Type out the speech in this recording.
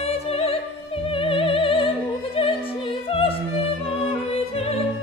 Jemu wdzięcznie zaśpiewajcie.